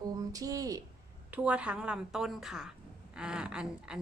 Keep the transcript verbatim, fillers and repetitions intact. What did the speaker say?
มุมที่ทั่วทั้งลำต้นค่ะอ่าอันอัน